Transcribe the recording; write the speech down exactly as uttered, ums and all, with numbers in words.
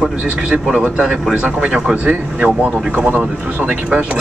Nous excuser pour le retard et pour les inconvénients causés. Néanmoins, au nom du commandant et de tout son équipage, nous